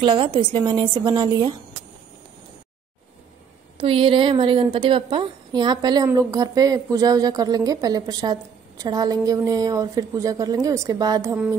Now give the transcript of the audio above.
लगा तो इसलिए मैंने इसे बना लिया। तो ये रहे हमारे गणपति बप्पा। यहाँ पहले हम लोग घर पे पूजा वूजा कर लेंगे, पहले प्रसाद चढ़ा लेंगे उन्हें और फिर पूजा कर लेंगे। उसके बाद हम।